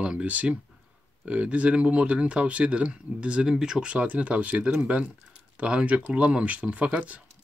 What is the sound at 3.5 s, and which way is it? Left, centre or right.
Speech, centre.